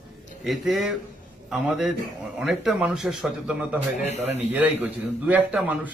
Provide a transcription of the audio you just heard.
এতে আমাদের অনেকটা মানুষের সচেতনতা হয়ে গেছে, তারা নিজেরাই করছে, কিন্তু দু একটা মানুষ।